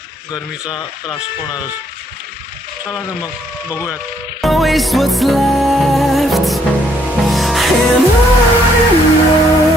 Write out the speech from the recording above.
गरमीचा त्रास होणारच. चला तर मग बघूयात. Waste what's left. And on.